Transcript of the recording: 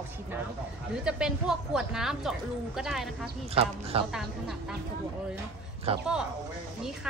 ฉีดน้ำหรือจะเป็นพวกขวดน้ำเจาะรูก็ได้นะคะพี่ ครับ ตามเอาตามถนัดตามสะดวกเลยเนาะ ครับ แล้วก็มี